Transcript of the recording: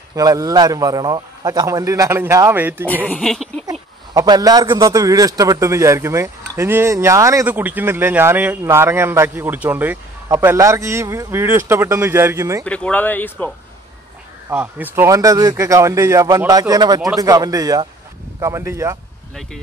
നിങ്ങളെല്ലാരും പറയണോ. ആ കമന്റിനാണ് ഞാൻ വെയിറ്റിങ്. അപ്പൊ എല്ലാവർക്കും ഇന്നത്തെ വീഡിയോ ഇഷ്ടപ്പെട്ടെന്ന് വിചാരിക്കുന്നത്. ഇനി ഞാനിത് കുടിക്കുന്നില്ല, ഞാൻ നാരങ്ങ ഉണ്ടാക്കി കുടിച്ചോണ്ട്. അപ്പൊ എല്ലാവർക്കും ഈ വീഡിയോ ഇഷ്ടപ്പെട്ടെന്ന് വിചാരിക്കുന്നു. പിന്നെ കൂടാതെ ഈ സ്ട്രോ, ഈ സ്ട്രോന്റെ അതൊക്കെ കമന്റ് ചെയ്യുക. അപ്പൊ ഉണ്ടാക്കിയതിനെ പറ്റിയിട്ടും കമന്റ് ചെയ്യുക. ലൈക്ക്.